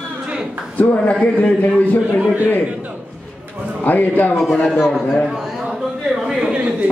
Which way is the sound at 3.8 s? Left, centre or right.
Left.